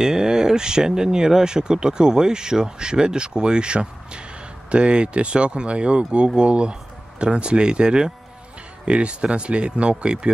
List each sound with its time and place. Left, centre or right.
0.0 s speech: right